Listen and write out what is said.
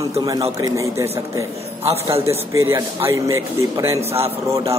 तुम्हें नौकरी नहीं दे सकते। After this period I make the prince of road.